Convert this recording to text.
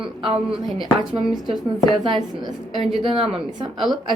Hani açmamı istiyorsanız yazarsınız. Önceden almamışsam alıp.